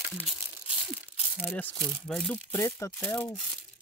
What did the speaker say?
Várias cores. Vai do preto até o...